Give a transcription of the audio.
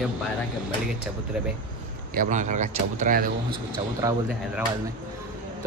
बाहर के बैठ गए चबूतरे पे। ये अपना घर का चबूतरा है, देखो उसको चबूतरा बोलते हैं हैदराबाद में। तो।